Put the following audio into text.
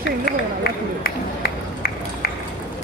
இன்னும் கொஞ்சம் நல்லா கொடு.